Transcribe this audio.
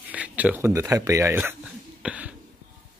这混的太悲哀了。